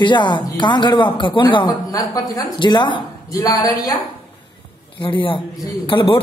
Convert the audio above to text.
कहाँ घर हुआ आपका, कौन गांव? नरपतगंज। जिला? जिला अररिया। अररिया। कल वोट।